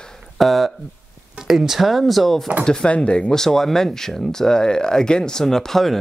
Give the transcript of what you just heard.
In terms of defending, well, so I mentioned against an opponent